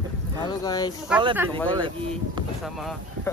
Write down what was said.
Halo guys, kembali lagi bersama.